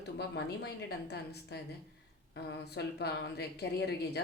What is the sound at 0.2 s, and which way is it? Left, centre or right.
A woman's voice, left.